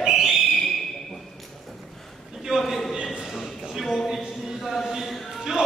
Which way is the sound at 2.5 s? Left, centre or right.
Right.